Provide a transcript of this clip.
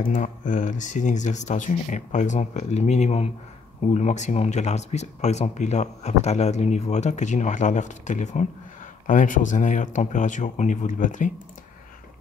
عندنا les settings ديال statut، يعني par exemple ال minimum و ال maximum ديال ال heartbeat. Par exemple الا هبط على هذا le niveau هذا كتجينا واحد l'alerte في التليفون. La même chose هنايا température au niveau ديال ال batterie.